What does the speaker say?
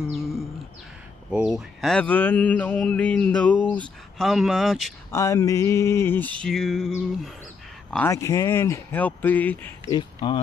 Oh, heaven only knows how much I miss you. I can't help it if I